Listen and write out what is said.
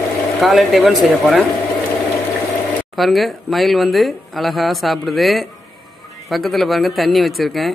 காலை டிஃபன் செய்ய போகிறேன். பாருங்கள், மயில் வந்து அழகாக சாப்பிடுது. பக்கத்தில் பாருங்கள், தண்ணி வச்சுருக்கேன்.